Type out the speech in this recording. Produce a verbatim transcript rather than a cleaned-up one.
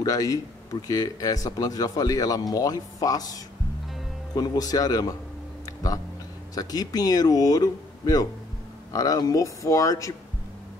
Aí, porque essa planta, já falei, ela morre fácil quando você arama, tá? Isso aqui, pinheiro ouro, meu, aramou forte.